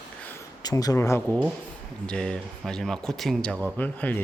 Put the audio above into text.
청소를 하고 이제 마지막 코팅 작업을 할.